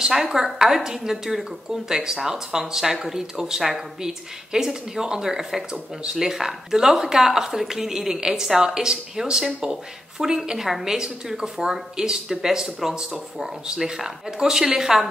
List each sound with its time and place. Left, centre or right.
0.1 s a woman's voice: centre
13.7 s a woman's voice: centre